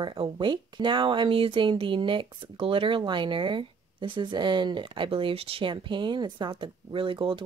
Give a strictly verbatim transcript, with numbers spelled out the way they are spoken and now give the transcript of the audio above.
Awake. Now I'm using the N Y X Glitter Liner. This is in, I believe, Champagne. It's not the really gold